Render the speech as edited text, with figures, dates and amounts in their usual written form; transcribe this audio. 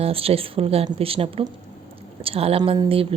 స్ట్రెస్ఫుల్గా అనిపించినప్పుడు చాలామంది.